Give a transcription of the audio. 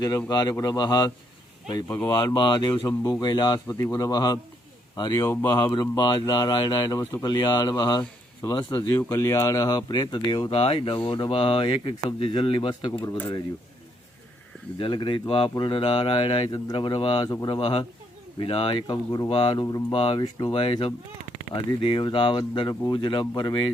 પૂજનમ કાર્ય પુનઃ. ભગવાન મહાદેવ શંભુ કૈલાસપતિ પુનઃ. હરિ ઓમ મહાબ્રહ્મા નારાયણાય નમસ્તુ કલ્યાણ મહ સમસ્ત જીવ કલ્યાણ પ્રેત દેવતાય નમો નમઃ. એક એક ચમચી જલની મસ્તક ઉપર પધરાવી દો. જલ ગૃહીત્વા પૂર્ણ નારાયણાય ચંદ્રમનમા સુપુનમઃ. વિનાયકમ ગુરુવાનુ બ્રહ્મા વિષ્ણુ મહેશમ અધિદેવતા વંદન પૂજનમ પરમેશ.